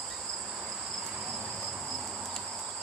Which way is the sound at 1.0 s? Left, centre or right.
Centre.